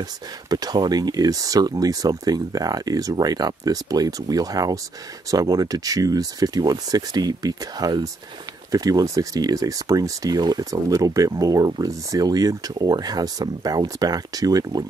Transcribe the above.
Batoning is certainly something that is right up this blade's wheelhouse. So I wanted to choose 5160 because 5160 is a spring steel. It's a little bit more resilient or has some bounce back to it when